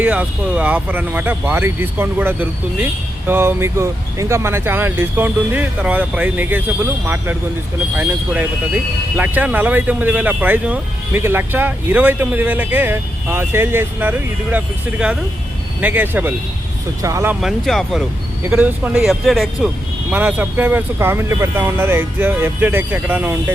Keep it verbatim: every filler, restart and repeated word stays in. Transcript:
Offer అనమాట. భారీ discount కూడా దొరుకుతుంది. సో మీకు ఇంకా మన ఛానల్ డిస్కౌంట్ ఉంది. తర్వాత ప్రైస్ నెగోషియబుల్, మాట్లాడుకొని తీసుకుని ఫైనాన్స్ కూడా అయిపోతుంది. లక్ష నలభై తొమ్మిది వేల ప్రైజు మీకు లక్ష ఇరవై తొమ్మిది వేలకే సేల్ చేస్తున్నారు. ఇది కూడా ఫిక్స్డ్ కాదు, నెగోషియబుల్. సో చాలా మంచి ఆఫరు. ఇక్కడ చూసుకోండి, ఎఫ్జెడ్ ఎక్స్. మన సబ్స్క్రైబర్స్ కామెంట్లు పెడతా ఉన్నారు, X FZ X ఎక్కడైనా ఉంటే.